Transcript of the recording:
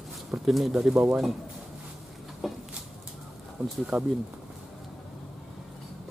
Seperti ini dari bawahnya kondisi kabin.